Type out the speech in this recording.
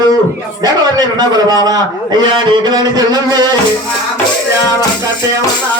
బాబా అయ్యా నీకులని చెల్లుంది.